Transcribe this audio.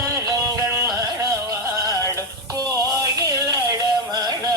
ரங்கன் மணவாடு கோயில்.